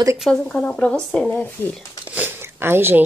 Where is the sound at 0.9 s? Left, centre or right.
Centre.